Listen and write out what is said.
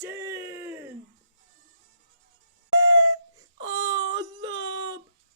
Allah'ım.